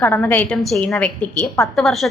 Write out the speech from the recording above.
കടന്നുകയറ്റം ചെയ്യുന്ന വ്യക്തിക്ക് 10 വർഷ.